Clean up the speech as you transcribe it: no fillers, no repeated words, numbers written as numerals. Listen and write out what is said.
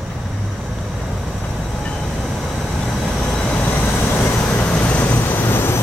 (no speech)